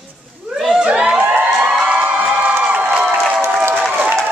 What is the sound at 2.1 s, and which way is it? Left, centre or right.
Crowd, right.